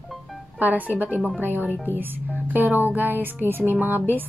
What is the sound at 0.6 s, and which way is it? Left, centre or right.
Speech, right.